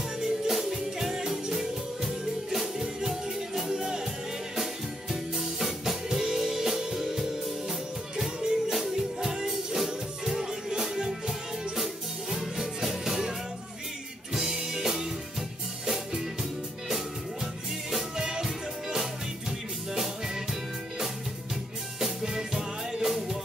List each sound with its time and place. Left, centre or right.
0.2 s music: centre
5.1 s music: centre
8.4 s music: centre
8.7 s music: centre
14.3 s music: centre
17.9 s music: centre
22.0 s music: centre